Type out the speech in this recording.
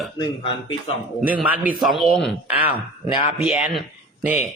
1,000ปิดสององค์ 1,000ปิดสององค์อ้าวนะครับพี่แอนนี่